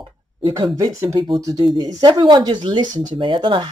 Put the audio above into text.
You're convincing people to do this. Everyone just listen to me. I don't know.